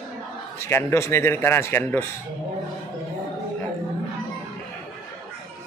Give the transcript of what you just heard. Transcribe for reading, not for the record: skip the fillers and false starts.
Skandos ni diri tanan, skandos.